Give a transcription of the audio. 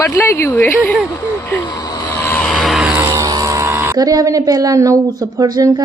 બદલાઈ ગયું એ. ઘરે આવીને પહેલાં નવું સફરજન.